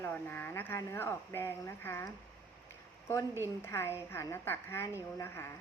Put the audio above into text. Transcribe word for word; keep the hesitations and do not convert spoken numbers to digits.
หล่อหนานะคะ เนื้อออกแดงนะคะ ก้นดินไทยค่ะหน้าตักห้านิ้วนะคะ